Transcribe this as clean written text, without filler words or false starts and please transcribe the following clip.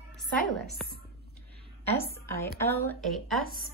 Silas. S-I-L-A-S.